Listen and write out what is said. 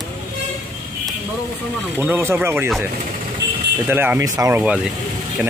15 বছৰৰ পৰা কৰি আছে। তেতিয়াহ'লে আমি চাওঁ ৰ'ব আজি কেনে।